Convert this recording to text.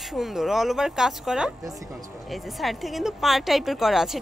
সুন্দর all over কাজ করা। এই যে সাইড থেকে কিন্তু পার টাইপের করা আছে।